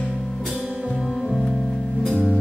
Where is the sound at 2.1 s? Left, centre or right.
Left.